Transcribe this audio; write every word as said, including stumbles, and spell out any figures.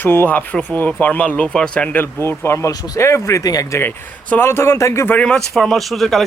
Shoe, half shoe, formal loafer, sandal, boot, formal shoes, everything এক জায়গায়। So ভালো থাকুন, thank you very much. Formal শুজের collection.